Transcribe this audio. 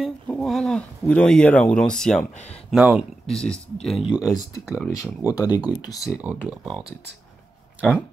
No wahala. We don't hear and we don't see them. Now, this is a US declaration. What are they going to say or do about it? Huh?